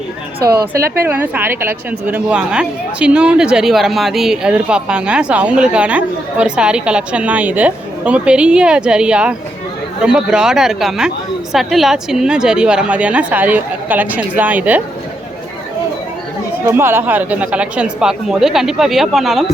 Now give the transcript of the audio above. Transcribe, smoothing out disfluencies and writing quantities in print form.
So சில பேர் வந்து saree collections விரும்புவாங்க. சின்னோண்டு ஜரி வர மாதிரி எதிர்பார்ப்பாங்க. ஸோ அவங்களுக்கான ஒரு saree collection தான் இது. ரொம்ப பெரிய ஜரியாக, ரொம்ப ப்ராடாக இருக்காமல் சட்டிலாக சின்ன ஜரி வர மாதிரியான saree collections தான் இது. ரொம்ப அழகாக இருக்குது இந்த கலெக்ஷன்ஸ் பார்க்கும்போது. கண்டிப்பாக வியர் பண்ணாலும்.